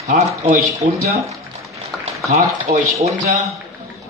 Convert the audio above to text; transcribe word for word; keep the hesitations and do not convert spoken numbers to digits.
Hakt euch unter, hakt euch unter.